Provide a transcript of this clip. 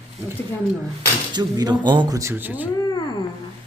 어떻게 하는 거야? 쭉 밀어. 어, 그렇지, 그렇지, 그렇지. 아.